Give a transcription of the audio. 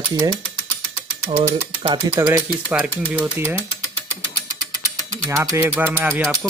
है और काफ़ी तगड़े की स्पार्किंग भी होती है। यहाँ पे एक बार मैं अभी आपको